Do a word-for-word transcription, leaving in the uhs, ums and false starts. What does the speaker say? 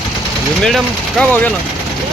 Madam, का भाव गेला?